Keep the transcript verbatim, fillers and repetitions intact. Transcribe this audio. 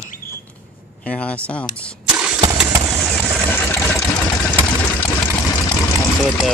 Hear how it sounds. That's what the